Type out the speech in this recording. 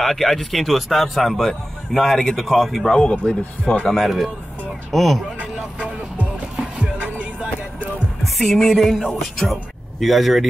I just came to a stop sign, but you know I had to get the coffee, bro. I woke up late as fuck. I'm out of it. See me, they know it's trouble. You guys are ready?